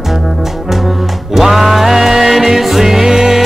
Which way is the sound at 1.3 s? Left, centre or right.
Centre.